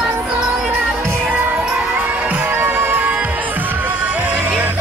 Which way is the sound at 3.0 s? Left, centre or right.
Right.